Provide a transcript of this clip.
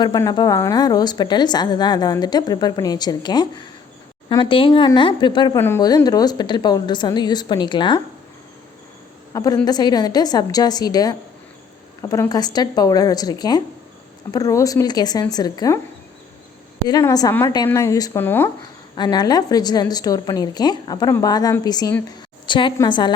பண்ணப்போ வாங்கினா rose petals, அதுதான் அதை வந்துட்டு ப்ரிப்பேர் பண்ணி வச்சுருக்கேன். நம்ம தேங்காய் எண்ணெய் ப்ரிப்பேர் பண்ணும்போது இந்த rose petal powders வந்து யூஸ் பண்ணிக்கலாம். அப்புறம் இந்த சைடு வந்துட்டு சப்ஜா சீடு, அப்புறம் கஸ்டர்ட் பவுடர் வச்சுருக்கேன். அப்புறம் rose milk essence இருக்குது. இதெல்லாம் நம்ம சம்மர் டைம் தான் யூஸ் பண்ணுவோம், அதனால் ஃப்ரிட்ஜில் வந்து ஸ்டோர் பண்ணியிருக்கேன். அப்புறம் பாதாம் பிசின், சாட் மசாலா.